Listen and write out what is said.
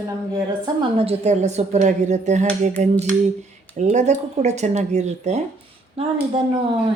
ನಮಗೆ ರಸಮ್ ಅನ್ನ ಜೊತೆ ಎಲ್ಲ ಸೂಪರಾಗಿರುತ್ತೆ. ಹಾಗೆ ಗಂಜಿ ಎಲ್ಲದಕ್ಕೂ ಕೂಡ ಚೆನ್ನಾಗಿರುತ್ತೆ. ನಾನು ಇದನ್ನು.